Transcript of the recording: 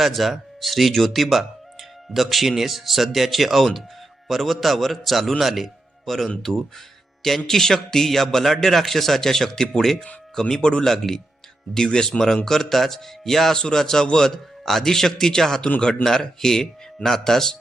राजा श्री ज्योतिबा दक्षिणेस सध्याचे औंध पर्वतावर चालून आले, परंतु त्यांची शक्ती या बलाढ्य राक्षसाच्या शक्तीपुढे कमी पडू लागली. दिव्य स्मरण करताच या असुराचा वध आदिशक्तीच्या हातून घडणार हे नाथास.